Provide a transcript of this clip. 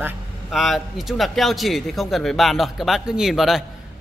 Nhìn chung là keo chỉ thì không cần phải bàn rồi, các bác cứ nhìn vào đây.